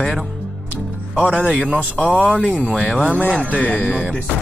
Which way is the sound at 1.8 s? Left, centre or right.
Left.